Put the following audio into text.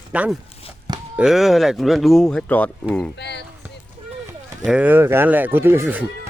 นั่น เออแหละดูให้จอด เออนั่นแหละกูที่